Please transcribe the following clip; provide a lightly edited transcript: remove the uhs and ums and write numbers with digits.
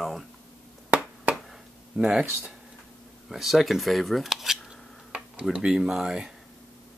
Next, my second favorite would be my